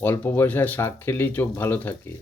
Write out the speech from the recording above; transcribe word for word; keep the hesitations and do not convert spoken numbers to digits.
অল্প বয়সে শাক খেলেই চোখ ভালো থাকে।